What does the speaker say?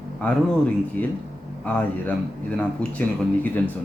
600 கீழ் 1000. இதை நான் பூச்சியங்கள் கொஞ்சம் நீக்கிட்டேன்னு சொன்னேன்.